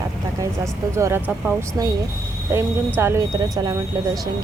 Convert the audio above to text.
आत्ता काही जास्त जोराचा पाऊस नाही आहे, रिमझिम चालू आहे. तर चला म्हटलं दर्शन.